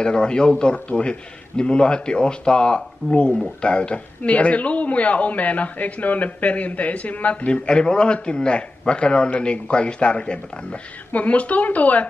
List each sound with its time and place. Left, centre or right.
0.0 s a man's voice: centre